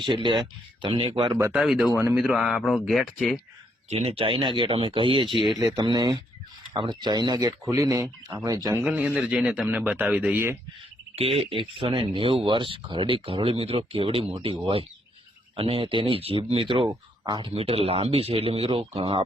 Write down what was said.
એટલે તમને એકવાર બતાવી દઉં. અને મિત્રો, આ આપણો ગેટ છે, જેને ચાઇના ગેટ અમે કહીએ છીએ. એટલે તમને આપણે ચાઇના ગેટ ખોલીને આપણે જંગલની અંદર જઈને તમને બતાવી દઈએ કે 190 વર્ષ ઘરડી ઘરોળી મિત્રો કેવડી મોટી હોય અને તેની જીભ મિત્રો 8 મીટર લાંબી છે. એટલે મિત્રો.